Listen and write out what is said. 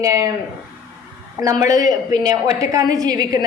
നമ്മൾ പിന്നെ ഒറ്റക്കാണ് ജീവിക്കുന്നത്.